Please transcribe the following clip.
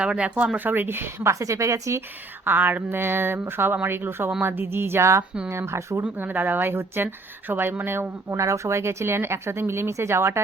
তারপর দেখো আমরা সব রেডি, বাসে চেপে গেছি। আর সব আমার এগুলো সব আমার দিদি যা ভাসুর মানে দাদাভাই হচ্ছেন সবাই, মানে ওনারাও সবাই গেছিলেন একসাথে মিলেমিশে যাওয়াটা।